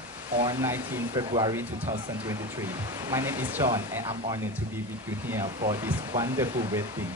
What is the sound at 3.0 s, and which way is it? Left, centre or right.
Speech, centre.